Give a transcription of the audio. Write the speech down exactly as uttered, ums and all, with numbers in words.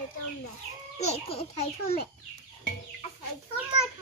Thầy thô mẹ. Thầy thô.